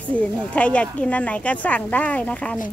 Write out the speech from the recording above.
นี่ใครอยากกินอันไหนก็สั่งได้นะคะนี่